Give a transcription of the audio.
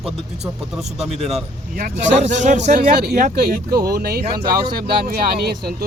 पद्धतीचं पत्र सुद्धा मी देणार आहे. Sir, sir, sir, इतकं होऊ नये, पण रावसाहेब दानवे आणि संतोष.